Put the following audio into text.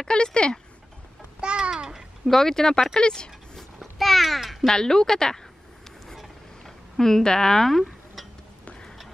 Парка ли сте? Да. Гоги, ти на парка ли си? Да. На люката? Да.